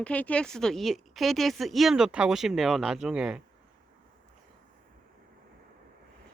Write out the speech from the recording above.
KTX 이음도 타고 싶네요, 나중에.